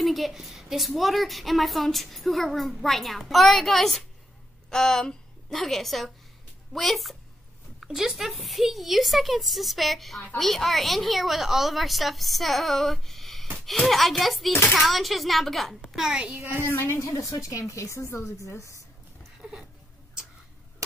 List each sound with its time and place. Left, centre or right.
0.0 s a woman's voice: centre
16.6 s a woman's voice: left
17.1 s speech: left
19.4 s a sound: centre